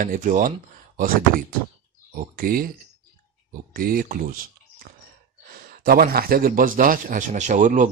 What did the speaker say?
Everyone واخد read. Okay، close. طبعا هحتاج ال path ده عشان اشاور له.